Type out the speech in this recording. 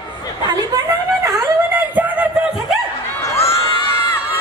ताली बनाउन हाल्नु जागर चल्छ के?